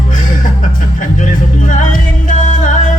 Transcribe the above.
단전에서 날린다.